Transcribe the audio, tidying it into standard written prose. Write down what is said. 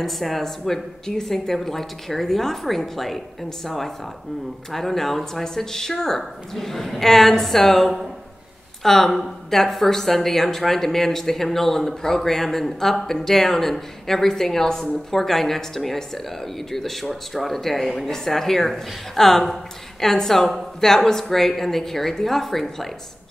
Says, do you think they would like to carry the offering plate? And so I thought, I don't know. And so I said, sure. And so that first Sunday, I'm trying to manage the hymnal and the program and up and down and everything else. And the poor guy next to me, I said, oh, you drew the short straw today when you sat here. And so that was great. And they carried the offering plates.